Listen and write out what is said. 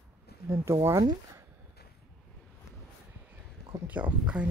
In den Dorn kommt ja auch kein.